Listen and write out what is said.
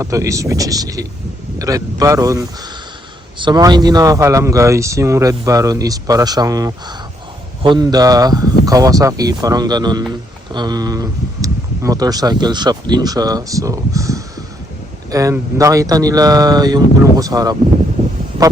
To is which is Red Baron. Sa mga hindi nakakalam guys, yung Red Baron is para siyang Honda, Kawasaki, parang ganun. Motorcycle shop din siya. So, and nakita nila yung gulong ko sa harap.